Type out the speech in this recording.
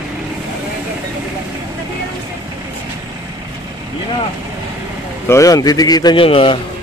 So yun, titikitan nyo na.